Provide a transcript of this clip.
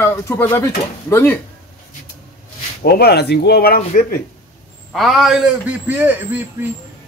Chupa za vichwa ndo nyie? Wewe mbona anazingua mwanangu vipi? Ah, ile VPA VP.